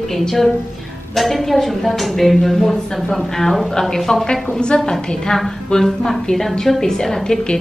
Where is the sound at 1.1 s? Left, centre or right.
Centre; by 4.9 s left.